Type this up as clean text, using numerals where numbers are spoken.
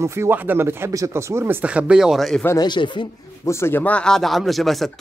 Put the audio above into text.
وفي واحدة ما بتحبش التصوير مستخبيه ورا ايفان اهي، شايفين؟ بصوا يا جماعة قاعدة عامله شبه.